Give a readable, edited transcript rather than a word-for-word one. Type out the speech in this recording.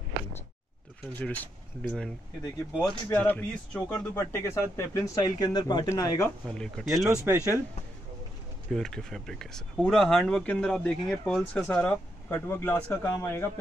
तो फ्रेंड्स ये डिज़ाइन ये देखिए बहुत ही प्यारा पीस, चोकर दुपट्टे के साथ पेपलिन स्टाइल के अंदर पैटर्न आएगा। Yellow special pure के फैब्रिक है सर, पूरा हैंडवर्क के अंदर आप देखेंगे पर्ल्स का सारा कटवर्क ग्लास का काम आएगा।